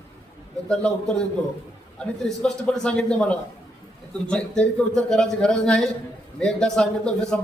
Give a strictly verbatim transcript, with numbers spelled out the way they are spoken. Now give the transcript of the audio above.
मी त्यांना उत्तर देतो आणि ते स्पष्टपणे सांगितले मला, तुमची तरी विचार करायची गरज नाही. मी एकदा सांगितलं, विषय.